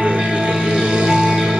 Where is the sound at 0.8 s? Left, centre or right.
Centre.